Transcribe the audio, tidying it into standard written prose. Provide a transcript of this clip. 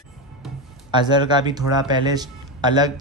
अज़हर का भी थोड़ा पहले अलग।